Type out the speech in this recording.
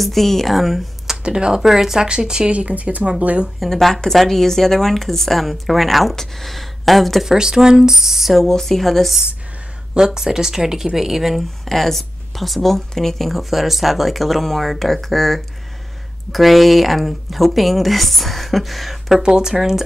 The developer, it's actually two, you can see it's more blue in the back because I had to use the other one because I ran out of the first one. So we'll see how this looks. I just tried to keep it even as possible. If anything, hopefully I'll just have like a little more darker gray. I'm hoping this purple turns.